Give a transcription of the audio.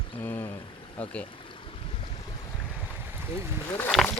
Okay. இவர்.